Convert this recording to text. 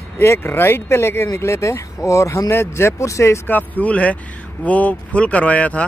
एक राइड पे लेके निकले थे और हमने जयपुर से इसका फ्यूल है वो फुल करवाया था।